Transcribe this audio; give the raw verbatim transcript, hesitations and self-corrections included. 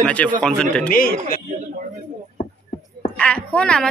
ম্যাচে কনসেন্ট্রেট। এখন।